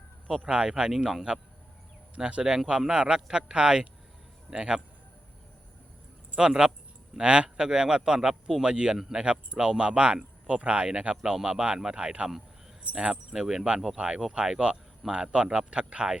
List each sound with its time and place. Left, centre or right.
0.7 s a man's voice: centre
2.1 s a man's voice: centre
6.3 s a man's voice: centre
9.0 s a man's voice: centre
9.2 s a man's voice: right
13.4 s a man's voice: centre